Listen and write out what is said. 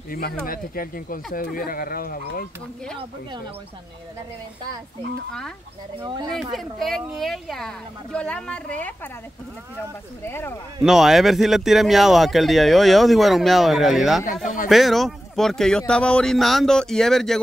Imagínate que alguien con sed hubiera agarrado esa bolsa. ¿Con qué? No, porque era una bolsa negra. La reventaste. No, ¿ah? La reventaste. Me senté en ella. Yo la amarré para después le tirar un basurero. No, a Ever sí le tiré miados aquel día. Yo sí fueron miados en realidad. Pero porque yo estaba orinando y Ever llegó.